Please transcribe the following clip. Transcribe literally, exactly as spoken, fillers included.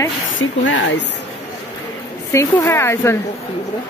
Cinco reais. Cinco reais, olha.